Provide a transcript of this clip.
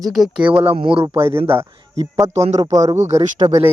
ಕೆಜಿಗೆ ಕೇವಲ 3 ರೂಪಾಯಿದಿಂದ 21 ರೂಪಾಯಿವರೆಗೂ ಗರಿಷ್ಠ ಬೆಲೆ.